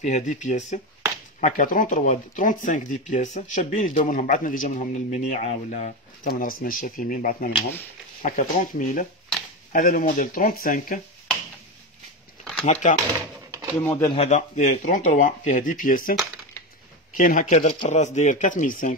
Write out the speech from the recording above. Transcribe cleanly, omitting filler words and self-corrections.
فيها 10 pièces. هكا 33، 35، 10 pièces، شابين، يداو منهم، بعثنا déjà منهم من المنيعه ولا تمنراست الشافي مين بعثنا منهم. هكا 30 mille. هذا le modèle 35. هكا le modèle هذا داير 33، فيها 10 pièces. كاين هكا هذا القراص داير 4005.